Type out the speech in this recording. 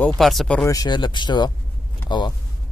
ئەو پارچە پەڕۆیش هەیە لە پشتەوە ئەوە.